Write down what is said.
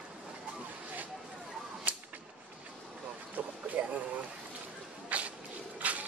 ទុកក្រាំង។